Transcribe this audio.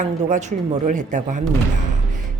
강도가 출몰을 했다고 합니다.